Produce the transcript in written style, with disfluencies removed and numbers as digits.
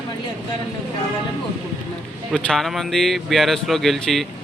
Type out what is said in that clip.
మళ్ళీ అధికారంలోకి రావాలని కోరుకుంటున్నాను. ఇప్పుడు చాలా మంది బీఆర్ఎస్లో గెలిచి.